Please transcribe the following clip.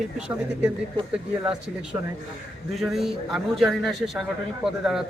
শিল্পী সমিতি কেন্দ্রিক করতে গিয়ে লাস্ট ইলেকশনে দুজনেই, আমিও জানি না সে সাংগঠনিক পদে দাঁড়াচ্ছে।